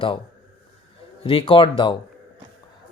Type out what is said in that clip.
দাও, রেকর্ড দাও।